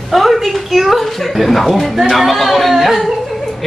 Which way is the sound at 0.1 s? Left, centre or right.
Centre.